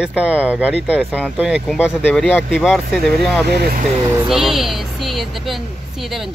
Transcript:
Esta garita de San Antonio de Cumbaza debería activarse, deberían haber Sí, deben.